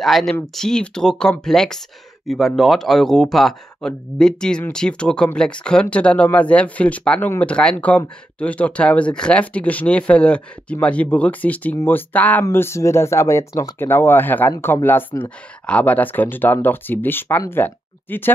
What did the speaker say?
Einem Tiefdruckkomplex über Nordeuropa und mit diesem Tiefdruckkomplex könnte dann nochmal sehr viel Spannung mit reinkommen durch doch teilweise kräftige Schneefälle, die man hier berücksichtigen muss. Da müssen wir das aber jetzt noch genauer herankommen lassen, aber das könnte dann doch ziemlich spannend werden. Die